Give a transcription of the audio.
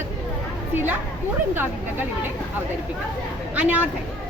ചില കുറുങ്കവിതകൾ ഇവിടെ അവതരിപ്പിക്കാം. അനാഥൻ.